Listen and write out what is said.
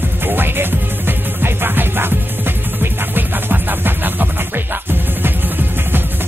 Wind it. Hyper, hyper. Quicker, quicker, faster, faster, come on, quicker.